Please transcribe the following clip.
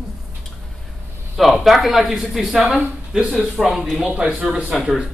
So back in 1967, this is from the Multi-Service Center's